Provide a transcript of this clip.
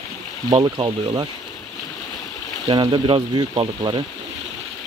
Balık avlıyorlar. Genelde biraz büyük balıkları.